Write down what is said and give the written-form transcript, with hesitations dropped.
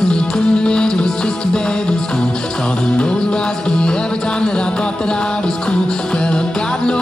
Tender age, I was just a babe in school. Saw them roll their eyes at me every time that I thought that I was cool. Well, I got no.